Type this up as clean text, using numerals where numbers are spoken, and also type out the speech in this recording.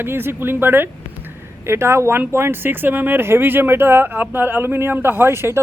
লাগিয়েছি কুলিং প্যাডে। এটা 1.6 mm এর হেভি যে এটা আপনার অ্যালুমিনিয়ামটা হয় সেইটা।